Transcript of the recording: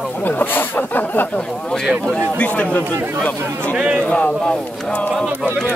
Kurwa,